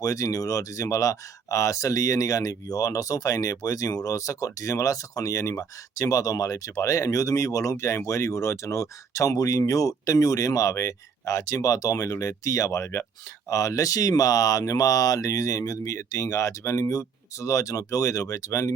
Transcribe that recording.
ပွဲစဉ်တွေကိုတော့ဒီဇင်ဘာလ14ရက်နေ့ကနေပြီးတော့နောက်ဆုံး final ပွဲစဉ်ကိုတော့ဒီဇင်ဘာလ18ရက်နေ့မှာကျင်းပသွားမှာလည်းဖြစ်ပါတယ်။အမျိုးသမီးဘောလုံးပြိုင်ပွဲတွေကိုတော့ကျွန်တော်ချောင်ဘူရီမြို့တစ်မြို့တည်းမှာပဲကျင်းပသွားမယ်လို့လည်းသိရပါတယ်ဗျ။လက်ရှိမှာမြန်မာလက်ရွေးစင်အမျိုးသမီးအသင်းကဂျပန်လူမျိုးစောစောကျွန်တော်ပြောခဲ့သလိုပဲဂျပန်လူ